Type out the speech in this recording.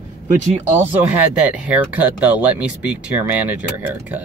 But she also had that haircut, the let me speak to your manager haircut.